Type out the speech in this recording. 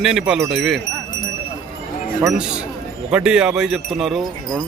ఎన్ని పాలు ఉంటాయి ఇవి? ఫండ్స్ 1.50 చెప్తున్నారు.